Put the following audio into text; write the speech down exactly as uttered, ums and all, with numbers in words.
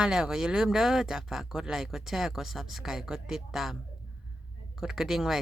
แล้วก็อย่าลืมเด้อจ้ะฝากกดไลค์กดแชร์กด Subscribe กดติดตาม กดกระดิ่งไว้